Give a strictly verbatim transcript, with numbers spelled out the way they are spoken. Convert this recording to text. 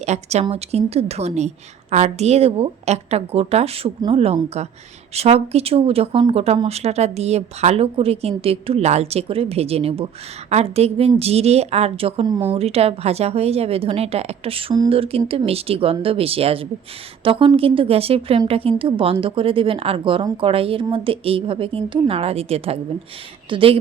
এক চামচ কিন্তু ধনে, আর দিয়ে দেবো একটা গোটা শুকনো লঙ্কা। সব কিছু যখন গোটা মশলাটা দিয়ে ভালো করে কিন্তু একটু লালচে করে ভেজে নেব। আর দেখবেন জিরে আর যখন মৌরিটা ভাজা হয়ে যাবে, ধনেটা একটা সুন্দর কিন্তু মিষ্টি গন্ধ বেশি আসবে, তখন কিন্তু গ্যাসের ফ্লেমটা কিন্তু বন্ধ করে দেবেন আর গরম কড়াইয়ের মধ্যে এইভাবে কিন্তু নাড়া দিতে থাকবেন। তো দেখ।